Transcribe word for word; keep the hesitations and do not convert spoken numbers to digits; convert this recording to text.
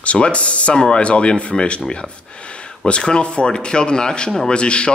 So let's summarize all the information we have. Was Colonel Ford killed in action, or was he shot?